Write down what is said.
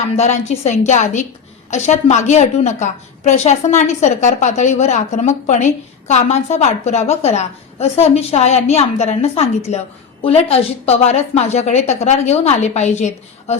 आमदारांची संख्या अधिक, अशात मागे हटू नका. प्रशासन आणि सरकार पातळीवर आक्रमकपणे कामांचा पाठपुरावा करा, असं अमित शहा यांनी आमदारांना सांगितलं. उलट अजित पवारच माझ्याकडे तक्रार घेऊन आले पाहिजेत.